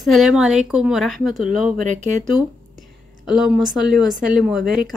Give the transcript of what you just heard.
السلام عليكم ورحمة الله وبركاته. اللهم صل وسلم وبارك.